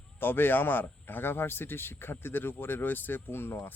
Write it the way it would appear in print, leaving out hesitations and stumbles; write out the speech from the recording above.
তবে আমার ঢাকা ভার্সিটির শিক্ষার্থীদের উপরে রয়েছে পূর্ণ আস্থা।